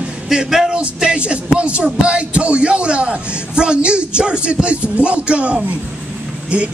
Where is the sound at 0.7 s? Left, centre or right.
Right.